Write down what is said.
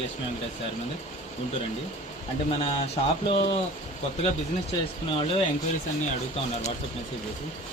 లక్ష్మీ వెంకటేశ్వర శారీ మందిర్, గుంటూరు అండి. అంటే మన షాప్లో కొత్తగా బిజినెస్ చేసుకునే వాళ్ళు ఎంక్వైరీస్ అన్నీ అడుగుతూ ఉన్నారు వాట్సాప్ మెసేజ్ చేసి.